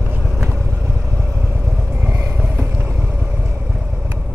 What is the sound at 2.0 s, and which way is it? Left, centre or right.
Vehicle, right.